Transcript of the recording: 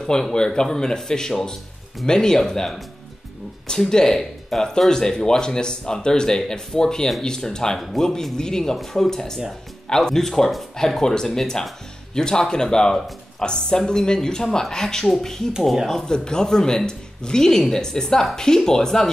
Point where government officials, many of them, today, Thursday, if you're watching this on Thursday at 4 p.m. Eastern Time, will be leading a protest out News Corp headquarters in Midtown. You're talking about assemblymen, you're talking about actual people of the government leading this. It's not people, it's not.